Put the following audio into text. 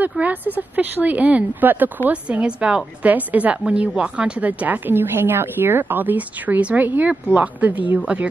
The grass is officially in, but the coolest thing is about this is that when you walk onto the deck and you hang out here, all these trees right here block the view of your